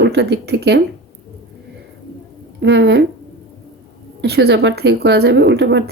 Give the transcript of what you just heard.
উল্টা দিক থেকে এভাবে সোজা পাট থেকে করা যাবে, উল্টো পাট।